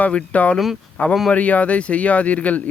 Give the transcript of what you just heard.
விட்டாலும் அவமரியாதை செய்யாதீர்கள்.